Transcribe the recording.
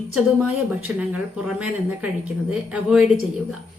പൊരിച്ചതുമായ ഭക്ഷണങ്ങൾ പുറമേ നിന്ന് കഴിക്കുന്നത് അവോയ്ഡ് ചെയ്യുക.